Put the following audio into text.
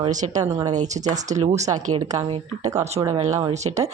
ഒഴിച്ചിട്ട് ഒന്നും കൂടെ വേവിച്ച് ജസ്റ്റ് ലൂസാക്കി എടുക്കാൻ വേണ്ടിയിട്ട് കുറച്ചുകൂടെ വെള്ളം ഒഴിച്ചിട്ട്.